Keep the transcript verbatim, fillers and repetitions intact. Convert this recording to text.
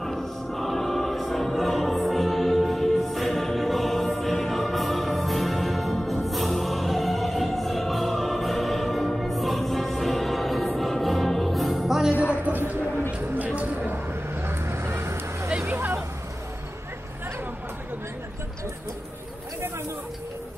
Panie dyrektorze.